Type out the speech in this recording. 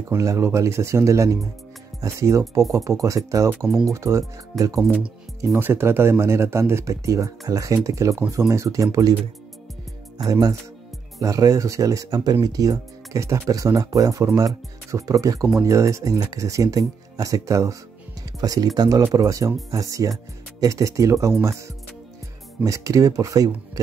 Con la globalización del anime, ha sido poco a poco aceptado como un gusto del común y no se trata de manera tan despectiva a la gente que lo consume en su tiempo libre. Además, las redes sociales han permitido que estas personas puedan formar sus propias comunidades en las que se sienten aceptados, facilitando la aprobación hacia este estilo aún más. Me escribe por Facebook.